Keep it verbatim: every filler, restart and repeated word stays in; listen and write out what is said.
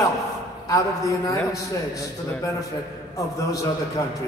Out of the United States for the benefit of those other countries.